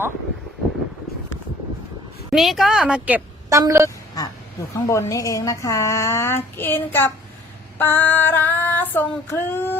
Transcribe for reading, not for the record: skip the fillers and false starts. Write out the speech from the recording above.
นี่ก็มาเก็บตำลึงอ่ะอยู่ข้างบนนี่เองนะคะ กินกับ ปลาร้าทรงเครื่